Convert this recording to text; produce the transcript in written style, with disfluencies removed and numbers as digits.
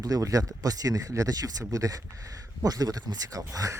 Можливо, для постійних глядачів це буде, можливо, такому цікаво.